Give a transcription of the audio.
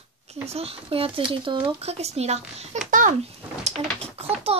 그래서 보여드리도록 하겠습니다. 일단 이렇게 커터.